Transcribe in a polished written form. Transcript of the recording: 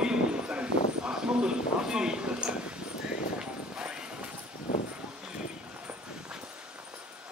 りの際、足元にご注意ください。